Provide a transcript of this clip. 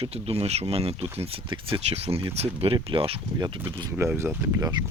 Що ти думаєш, у мене тут інсектицид чи фунгіцид? Бери пляшку, я тобі дозволяю взяти пляшку.